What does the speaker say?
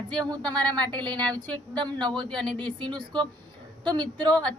આજે હું તમારા માટે લઈને આવી છું એકદમ નવો અને દેશી નુસ્ખો. તો મિત્રો,